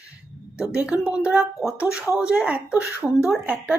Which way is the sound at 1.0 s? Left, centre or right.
Centre.